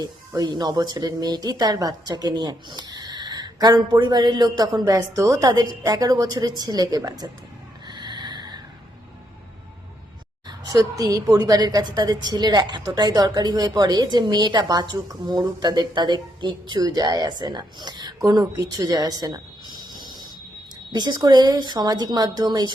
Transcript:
ওই 9 বছরের মেয়েটি তার বাচ্চাকে নিয়ে, কারণ পরিবারের লোক তখন ব্যস্ত তাদের 11 বছরের ছেলেকে বাঁচাতে। সত্যি পরিবারের কাছে তাদের ছেলেরা এতটাই দরকারি হয়ে পড়ে যে মেয়েটা বাঁচুক মরুক তাদের তাদের কিচ্ছু যায় আসে না, কোনো কিচ্ছু যায় আসে না। বিশেষ করে সামাজিক মাধ্যম এই।